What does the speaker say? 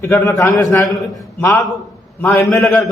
ఇక్కడ ఉన్న కాంగ్రెస్ నాయకులకి, మాకు మా ఎమ్మెల్యే గారు.